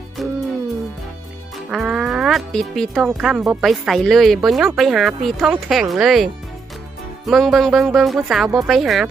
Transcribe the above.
ติดพี่ทองคำบ่ไปใสเลยบ่ยอมไปหาพี่ทองแท่งเลย เบิ่งเบิ่งเบิ่งเบิ่งผู้สาวบ่ไปหา